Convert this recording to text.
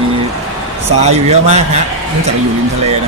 ทรายอยู่เยอะมากฮะเนื่องจากอยู่ริมทะเลนะ